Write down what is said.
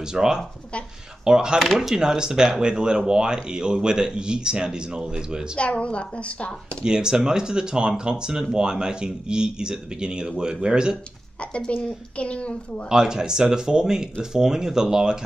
Right? Okay. All right, Harvey, what did you notice about where the letter Y or where the Y sound is in all of these words? They're all at the start. Yeah, so most of the time, consonant Y making Y is at the beginning of the word. Where is it? At the beginning of the word. Okay, so the forming of the lowercase